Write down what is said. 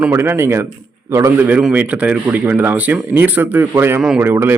அப்படின்னா நீங்கள் தொடர்ந்து வெறும் வயிற்று தயிர் குடிக்க வேண்டியது அவசியம். நீர் சத்து குறையாமல் உங்களுடைய உடலை